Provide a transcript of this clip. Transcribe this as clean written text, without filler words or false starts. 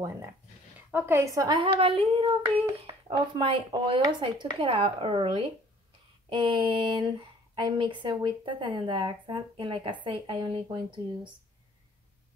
In there. Okay, so I have a little bit of my oils. I took it out early and I mix it with titanium dioxide, and like I say, I only going to use